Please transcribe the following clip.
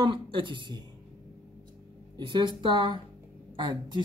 Est ici. Et c'est à.